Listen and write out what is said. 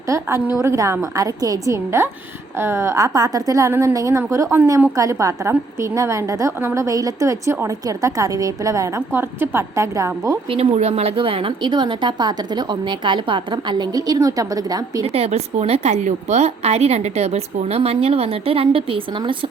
500 gram, അര kg ഉണ്ട്. ആ പാത്രത്തിലാണെന്നുണ്ടെങ്കിൽ നമുക്കൊരു 1.75 പാത്രം. പിന്നെ വേണ്ടത് നമ്മൾ വെയിലത്ത് വെച്ച് ഉണക്കിയെടുത്ത കറിവേപ്പില വേണം, കുറച്ച് പട്ട ഗ്രാമ്പു, പിന്നെ മുഴുവൻ മുളക് വേണം. ഇത് വന്നിട്ട് ആ പാത്രത്തിൽ 1.25 പാത്രം അല്ലെങ്കിൽ 250 ഗ്രാം. പിന്നെ ടേബിൾ സ്പൂണ് കല്ലുപ്പ്, അരി 2 ടേബിൾ സ്പൂണ്, മഞ്ഞൾ വന്നിട്ട് 2 പീസ്. നമ്മൾ